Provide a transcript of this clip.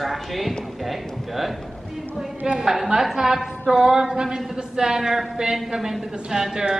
Trashy. Okay, good. Good. And let's have Storm come into the center, Finn come into the center.